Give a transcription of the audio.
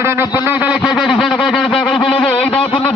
पुन्हा एकदा लक्षाच्या दिशेने एक धाव पूर्ण.